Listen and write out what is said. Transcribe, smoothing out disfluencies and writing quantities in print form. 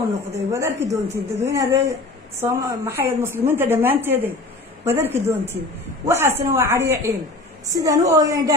Noqday waad arki doontiin dadweynaha reer maxay muslimiinta dhammaanteeda waad arki doontiin. Waxaasna waa cadhiyo ciil sidaan u ooyo indhaha.